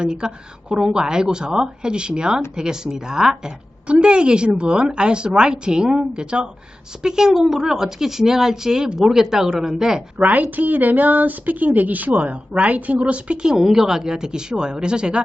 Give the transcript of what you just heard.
그러니까 그런 거 알고서 해주시면 되겠습니다. 예. 군대에 계시는 분, IELTS writing, 그죠? Speaking 공부를 어떻게 진행할지 모르겠다 그러는데 writing이 되면 speaking 되기 쉬워요. Writing으로 speaking 옮겨가기가 되기 쉬워요. 그래서 제가